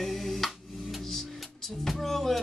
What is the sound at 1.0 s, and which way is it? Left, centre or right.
Music, centre.